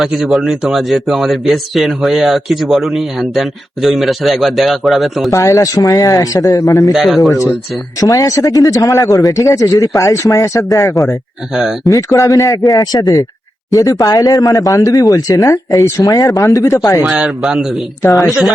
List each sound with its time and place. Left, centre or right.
0.0 s speech: centre
5.3 s speech: left
6.9 s speech: centre
7.9 s speech: left
17.1 s speech: centre